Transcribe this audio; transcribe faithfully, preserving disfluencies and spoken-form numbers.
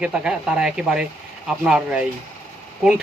তারা একেবারে আপনার এই কোন।